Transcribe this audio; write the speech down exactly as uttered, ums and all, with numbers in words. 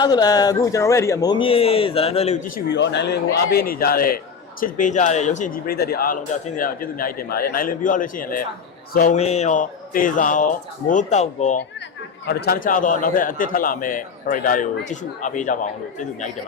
အဲ့ဆိုလည်းအခုကျွန်တော်တို့ရဲ့ဒီအမုန်းမြေဇာတ်လမ်းတွဲလေးကိုကြည့်ရှုပြီးတော့နိုင်လွင်ကိုအားပေးနေကြတဲ့ချစ်ပေးကြတဲ့ရုပ်ရှင်ကြည့်ပရိသတ်တွေအားလုံးကြောင့်ချင်းစီအောင်ကျေးဇူးအများကြီးတင်ပါတယ်နိုင်လွင်ပြီးတော့လို့ရှိရင်လည်းဇော်ဝင်းရောတေစာရောမိုးတောက်ရောနောက်တခြားတခြားသောနောက်ထပ်အသစ်ထပ်လာမဲ့ character တွေကိုကြည့်ရှုအားပေးကြပါအောင်လို့ကျေးဇူးအများကြီးတင်ပါ။